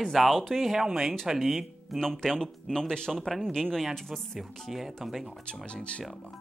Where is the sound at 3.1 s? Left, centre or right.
Centre.